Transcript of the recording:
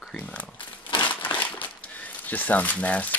Cremo. Just sounds nasty.